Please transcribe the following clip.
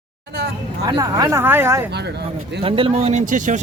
అన్న, hi hi. Thandel movie నుంచి శివ.